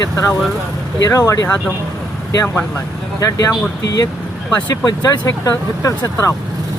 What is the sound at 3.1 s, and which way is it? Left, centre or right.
Speech, left.